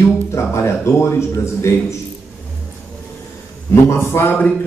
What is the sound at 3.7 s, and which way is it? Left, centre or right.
Speech, left.